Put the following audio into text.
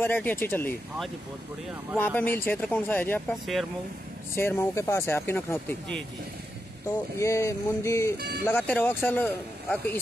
Variety अच्छी चल रही है? हाँ जी, बहुत बढ़िया। वहाँ पे मील क्षेत्र कौन सा है जी आपका? शेरमऊ। शेरमऊ के पास है आपकी नखनौती। जी जी। तो ये मुंजी लगाते रहो अक्सर।